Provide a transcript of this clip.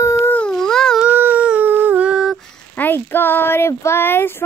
I got a advice.